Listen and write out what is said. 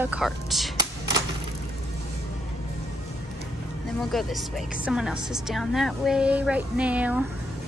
Cart. Then we'll go this way because someone else is down that way right now.